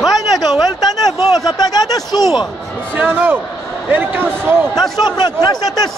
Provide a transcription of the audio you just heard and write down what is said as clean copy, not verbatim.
Vai, negão, ele tá nervoso, a pegada é sua. Luciano, ele cansou. Tá soprando, presta atenção.